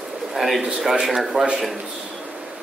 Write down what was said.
Any discussion or questions?